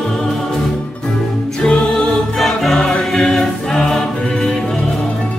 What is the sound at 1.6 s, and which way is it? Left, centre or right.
Music, centre.